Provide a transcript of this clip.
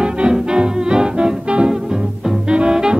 (no speech)